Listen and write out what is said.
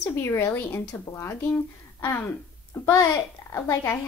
To be really into blogging, but like I